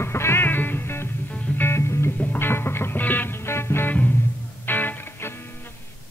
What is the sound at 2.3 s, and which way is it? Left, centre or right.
Music, left.